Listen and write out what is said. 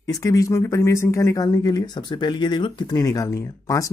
इसके बीच में भी परिमेय संख्या निकालने के लिए सबसे पहले ये देख लो कितनी निकालनी है, 5।